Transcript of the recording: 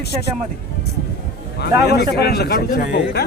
शिक्षा आहे त्यामध्ये 10 वर्षापर्यंत. शिक्षा आहे.